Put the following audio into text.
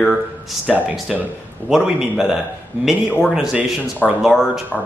Stepping stone. What do we mean by that? Many organizations are large, are